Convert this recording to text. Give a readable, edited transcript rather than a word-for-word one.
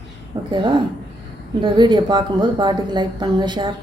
ஓகேவா? இந்த வீடியோ பார்க்கும்போது பாட்டிக்கு லைக் பண்ணுங்கள், ஷேர்.